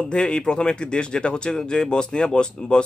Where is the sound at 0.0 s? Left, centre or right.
Left.